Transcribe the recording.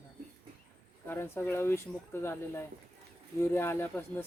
कारण सगळं विषमुक्त झालेलं आहे युरिया आल्यापासून.